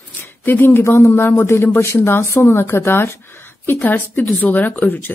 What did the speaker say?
Dediğim gibi hanımlar, modelin başından sonuna kadar bir ters bir düz olarak öreceğiz.